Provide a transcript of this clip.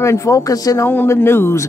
And focusing on the news.